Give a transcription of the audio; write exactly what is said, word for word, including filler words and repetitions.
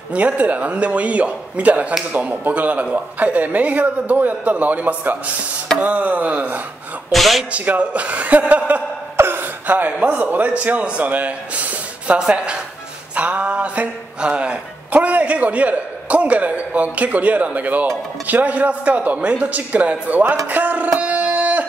似合ってりゃ何でもいいよみたいな感じだと思う、僕の中では。はい、えー、メンヘラってどうやったら治りますか？うーん、お題違う。はい、まずお題違うんですよね。さあせんさあせん。はい、これね結構リアル。今回ね結構リアルなんだけど、ひらひらスカート、メイドチックなやつ、わかる。